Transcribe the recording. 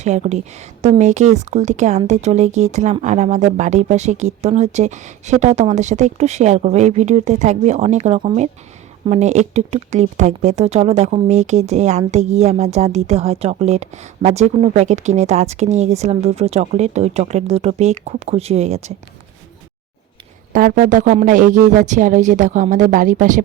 Share করি। তো মেয়েকে স্কুল থেকে আনতে চলে গিয়েছিলাম, আর আমাদের বাড়ির পাশে কীর্তন হচ্ছে, সেটাও তোমাদের সাথে একটু শেয়ার করবো। এই ভিডিওতে থাকবে অনেক রকমের, মানে একটু একটু ক্লিপ থাকবে। তো চলো দেখো, মেয়েকে যে আনতে গিয়ে আমার যা দিতে হয় চকলেট বা যে কোনো প্যাকেট কিনে, তো আজকে নিয়ে গেছিলাম দুটো চকলেট, ওই চকলেট দুটো পেয়ে খুব খুশি হয়ে গেছে। তারপর দেখো আমরা এগিয়ে যাচ্ছি, আর ওই যে দেখো আমাদের বাড়ির পাশে।